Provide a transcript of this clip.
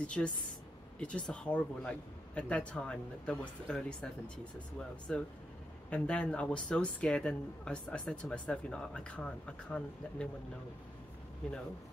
It's just horrible. Like at that time, that was the early 70s as well. So, and then I was so scared, and I said to myself, I can't let anyone know.